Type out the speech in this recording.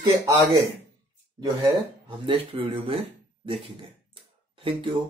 के आगे जो है हम नेक्स्ट वीडियो में देखेंगे। Thank you.